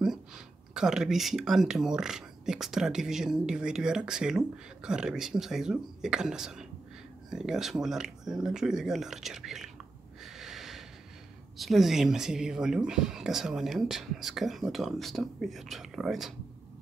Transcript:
ከ RBC አንድ more extra division divide ቢያደርግ ሴሉ ከ RBC ም size ኡ የቀነሰ ነው። እዚህ ጋር smaller ልበላችሁ፣ እዚህ ጋር larger ቢል። ስለዚህ MCV value ከ81 እስከ 105 ነው ብያችኋለሁ። Right.